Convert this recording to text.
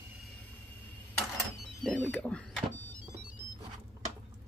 There we go.